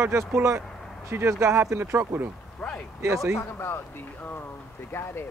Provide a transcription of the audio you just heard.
Just pull up. She just got hopped in the truck with him. Right. No, I'm Yeah, so he talking about the guy that.